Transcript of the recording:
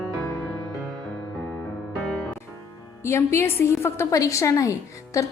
MPSC ही फक्त परीक्षा नाही, तर.